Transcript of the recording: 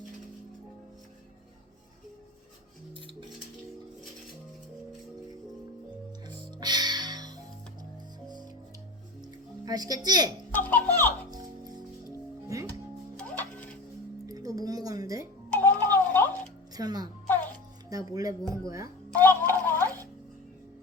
맛있겠지? 응? 너 못 먹었는데? 설마 나 몰래 먹은 거야?